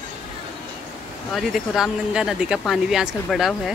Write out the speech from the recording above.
और ये देखो रामगंगा नदी का पानी भी आजकल बढ़ा हुआ है।